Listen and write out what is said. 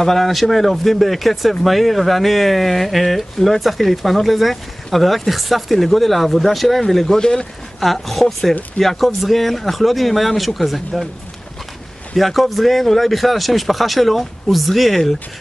אבל האנשים האלה עובדים בקצב מהיר ואני לא הצלחתי להתפנות לזה, אבל רק נחשפתי לגודל העבודה שלהם ולגודל החוסר. יעקב זריהן, אנחנו לא יודעים אם היה מישהו כזה. יעקב זריהן, אולי בכלל השם משפחה שלו הוא זריהל.